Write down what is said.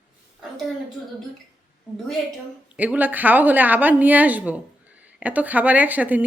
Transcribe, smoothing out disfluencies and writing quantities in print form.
আমি তো এখানে শুধু দুই আইটেম। এগুলা খাওয়া হলে আবার নিয়ে আসবো। এত খাবার একসাথে।